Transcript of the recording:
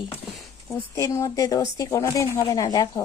কুস্তির মধ্যে দোস্তি কোনোদিন হবে না। দেখো।